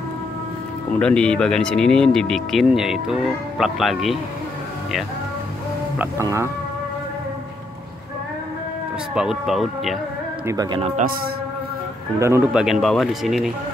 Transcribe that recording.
Kemudian di bagian sini ini dibikin yaitu plat lagi ya, plat tengah, terus baut-baut ya. Ini bagian atas. Kemudian untuk bagian bawah di sini nih.